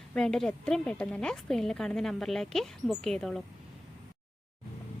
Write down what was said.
വേണ്ടവർ എത്രയും പെട്ടെന്ന് തന്നെ സ്ക്രീനിൽ കാണുന്ന നമ്പറിലേക്ക് ബുക്ക് ചെയ്തോളൂ.